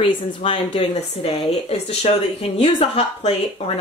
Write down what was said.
Reasons why I'm doing this today is to show that you can use a hot plate or an